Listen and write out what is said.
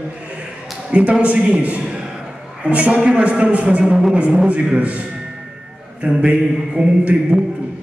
Então é o seguinte, só que nós estamos fazendo algumas músicas também como um tributo.